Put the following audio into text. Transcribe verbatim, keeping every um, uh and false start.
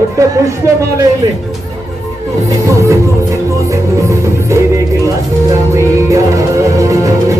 ದೊಡ್ಡ ಪುಷ್ಪಮಾಲೆ ಇಲ್ಲಿ. ಸೇವೆಗಿಲ್ಲ ಸಿದ್ದರಾಮಯ್ಯ.